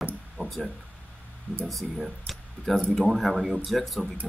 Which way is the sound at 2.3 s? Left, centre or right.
Centre.